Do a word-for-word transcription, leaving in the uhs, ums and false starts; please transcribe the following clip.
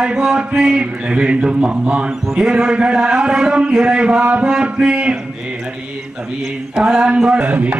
போற்றி. விட வேண்டும் அம்மான் போற்றி. இருள்கட அருளும் இறைவா போற்றி. அடியேன் தவியேன் களங்கொ.